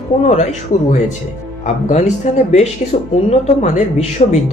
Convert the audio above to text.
পুনরায় শুরু হয়েছে। আফগানিস্তানে বেশ কিছু উন্নত মানের বিশ্ববিদ্যালয়।